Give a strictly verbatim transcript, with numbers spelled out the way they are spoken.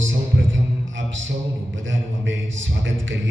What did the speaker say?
સૌ પ્રથમ આપ સૌનું, બધાનું અમે સ્વાગત કરીએ.